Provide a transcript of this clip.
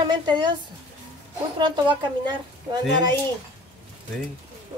Realmente Dios muy pronto va a caminar, va a andar ahí. Sí.